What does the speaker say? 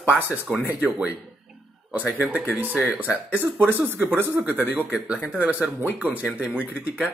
Paces con ello, güey. O sea, hay gente que dice, o sea, por eso es lo que te digo que la gente debe ser muy consciente y muy crítica.